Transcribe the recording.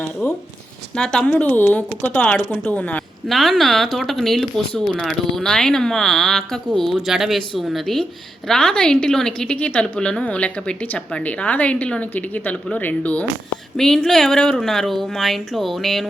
నా తమ్ముడు కుక్కతో ఆడుకుంటూ ఉన్నాడు. నాన్న తోటకు నీళ్లు పోస్తూ ఉన్నాడు. నాయనమ్మ అక్కకు జడ వేస్తూ ఉన్నది. రాధ ఇంటిలోని కిటికీ తలుపులను లెక్కపెట్టి చెప్పండి. రాధ ఇంటిలోని కిటికీ తలుపులు 2. మీ ఇంట్లో ఎవరెవరు ఉన్నారు? మా ఇంట్లో నేను.